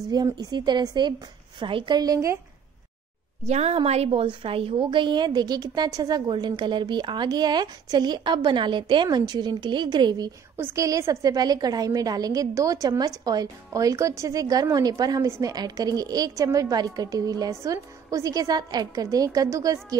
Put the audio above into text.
भी हम इसी तरह से फ्राई कर लेंगे। यहाँ हमारी बॉल्स फ्राई हो गई हैं। देखिए कितना अच्छा सा गोल्डन कलर भी आ गया है। चलिए अब बना लेते हैं मंचूरियन के लिए ग्रेवी। उसके लिए सबसे पहले कढ़ाई में डालेंगे 2 चम्मच ऑयल। ऑयल को अच्छे से गर्म होने पर हम इसमें ऐड करेंगे 1 चम्मच बारीक कटी हुई लहसुन। उसी के साथ ऐड कर देंगे कद्दूकस किया।